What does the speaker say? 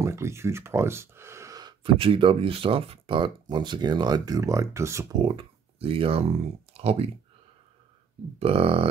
Huge price for GW stuff, but once again, I do like to support the hobby. But